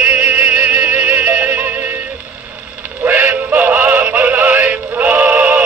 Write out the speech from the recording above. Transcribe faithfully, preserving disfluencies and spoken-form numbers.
When the harbor lights